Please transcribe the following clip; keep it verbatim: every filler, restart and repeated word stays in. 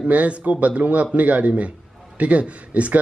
मैं इसको बदलूंगा अपनी गाड़ी में, ठीक है। इसका।